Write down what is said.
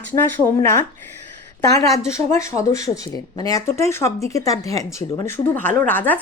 সোমনাথ তার রাজ্যসভার সদস্য ছিলেন, মানে এতটাই সব দিকে তার ধ্যান ছিল, মানে শুধু ভালো রাজা।